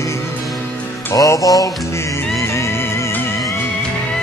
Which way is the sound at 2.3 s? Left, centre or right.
Left.